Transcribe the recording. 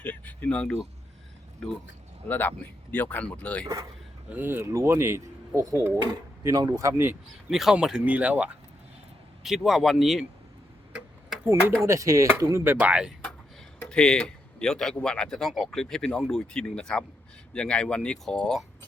พี่น้องดู ดูระดับนี่เดียวกันหมดเลย เออรั้วนี่ โอ้โหนี่พี่น้องดูครับนี่ นี่เข้ามาถึงนี้แล้วอ่ะ คิดว่าวันนี้ พรุ่งนี้ต้องได้เทตรงนี้บ่ายๆเท เดี๋ยวจอยกุวันอาจจะต้องออกคลิปให้พี่น้องดูอีกทีหนึ่งนะครับ ยังไงวันนี้ขอ